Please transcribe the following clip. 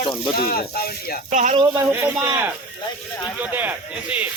બધું છે. હારું હો ભાઈ, હુકુમા. 75, 80.